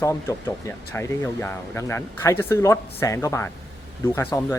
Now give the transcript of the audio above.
ซ่อมจบๆเนี่ยใช้ได้ยาวๆ ดังนั้นใครจะซื้อรถแสนกว่าบาท ดูค่าซ่อมด้วย